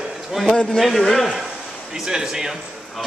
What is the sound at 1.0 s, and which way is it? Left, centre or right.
Speech, centre.